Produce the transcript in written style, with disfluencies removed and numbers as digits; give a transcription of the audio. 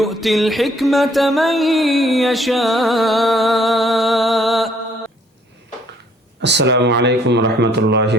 يؤتي الحكمة من يشاء. আসসালামু আলাইকুম রহমতুল্লাহি।